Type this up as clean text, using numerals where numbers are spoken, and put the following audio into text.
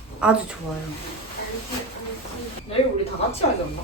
아주 좋아요. 내일 우리 다 같이 하지 않나?